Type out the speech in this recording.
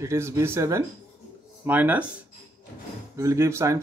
It is B7 minus, we will give sign.